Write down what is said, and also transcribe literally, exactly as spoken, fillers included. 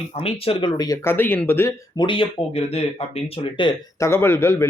அமைச்சர்களுடைய கதை என்பது முடிய போகிறது அப்படின்னு சொல்லிட்டு தகவல்கள்.